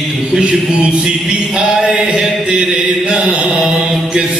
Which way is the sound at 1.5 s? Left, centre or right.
Right.